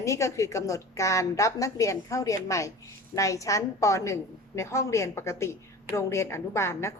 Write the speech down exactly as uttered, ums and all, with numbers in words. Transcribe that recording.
นี่ก็คือกำหนดการรับนักเรียนเข้าเรียนใหม่ในชั้นป หนึ่ง ในห้องเรียนปกติโรงเรียนอนุบาลนค